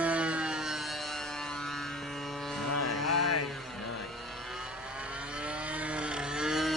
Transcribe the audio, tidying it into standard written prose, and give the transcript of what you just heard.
Nice. Nice.